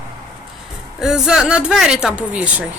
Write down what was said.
На двері там повішай.